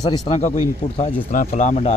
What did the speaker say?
Sir, इस तरह का कोई इनपुट था जिस तरह फलां भंडार?